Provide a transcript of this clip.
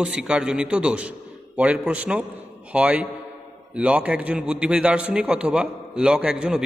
স্বীকারজনিত দোষ। পরের প্রশ্ন, হয় লক একজন বুদ্ধিবাদী দার্শনিক অথবা লক একজন।